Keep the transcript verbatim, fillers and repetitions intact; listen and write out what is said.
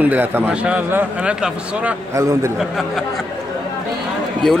لله تمام. ما شاء الله، أنا اطلع في الصورة. الحمد لله। ये।